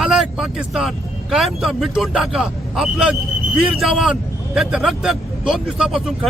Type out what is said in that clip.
नालायक पाकिस्तान कायमचा मिटून टाका. आपलं वीर जवान त्यांचं रक्त 2 दिवसापासून.